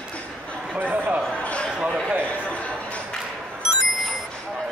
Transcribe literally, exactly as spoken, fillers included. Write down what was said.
Oh yeah, it's a lot of pay.